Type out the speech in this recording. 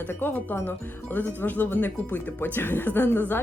Такого плану, але тут важливо не купити потім на.